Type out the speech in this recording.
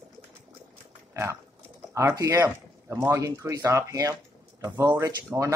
Yeah. RPM. The more you increase the RPM, the voltage going